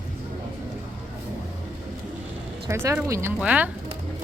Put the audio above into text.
잘 자르고 있는 거야?